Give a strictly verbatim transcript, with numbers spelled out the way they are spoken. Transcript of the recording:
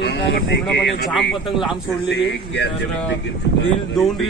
पूर्णपणे जाम पतंग लांब सोडलेली. तर रील दोन रील.